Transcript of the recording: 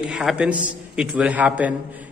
It happens, it will happen.